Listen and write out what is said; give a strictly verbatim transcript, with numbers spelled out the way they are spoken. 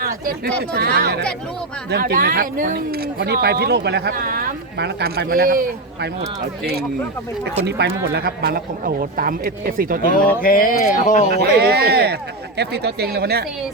เจ็ดเจ็ด เจ็ดรูปอ่ะ เรื่องจริงเลยครับ หนึ่ง คนนี้ไปพิษโลกไปแล้วครับ สาม บางระกำไปมาแล้วครับ ไปมาหมด เอาจริง ไอ้คนนี้ไปมาหมดแล้วครับ บางระกำโอ้โหตาม FC ตัวจริง โอเคโอ้โห FC ตัวจริงเลยวันเนี้ย สี่